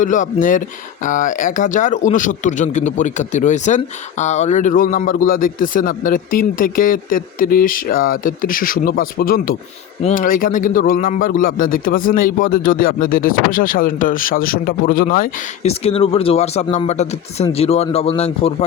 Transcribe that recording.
হলো আপনার 1069 জন কিন্তু পরীক্ষার্থী রয়েছেন। অলরেডি রোল নাম্বারগুলো দেখতেছেন আপনারা 3 থেকে 33, 3305 পর্যন্ত। এখানে কিন্তু রোল নাম্বারগুলো আপনারা দেখতে পাচ্ছেন। এই পদে যদি আপনাদের স্পেশাল সাজেশনটা প্রয়োজন হয়, স্ক্রিনের উপর যে হোয়াটসঅ্যাপ নাম্বারটা দেখতেছেন 01994।